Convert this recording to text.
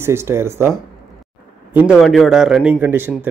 Size tyres தான். இந்த வண்டியோட ரன்னிங் கண்டிஷன்.